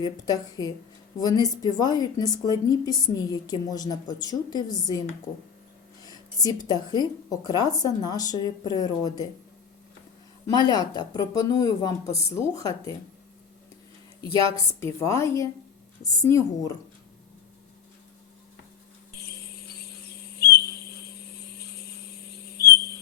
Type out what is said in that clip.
Птахи. Вони співають нескладні пісні, які можна почути взимку. Ці птахи – окраса нашої природи. Малята, пропоную вам послухати, як співає снігур.